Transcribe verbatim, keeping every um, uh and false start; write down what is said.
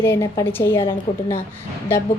ఏదైనా పని చేయాలనుకుంటున్నా డబ్బు.